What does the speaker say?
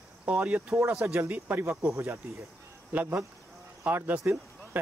और ये थोड़ा सा जल्दी परिपक्व हो जाती है, लगभग 8-10 दिन।